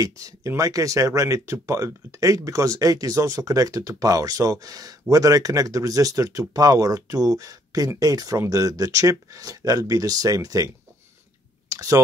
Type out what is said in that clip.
8. In my case, I ran it to 8 because 8 is also connected to power. So whether I connect the resistor to power or to pin 8 from the chip, that'll be the same thing. So